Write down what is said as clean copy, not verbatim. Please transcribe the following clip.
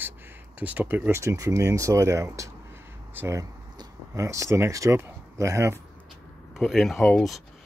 to stop it rusting from the inside out. So that's the next job. They have put in holes.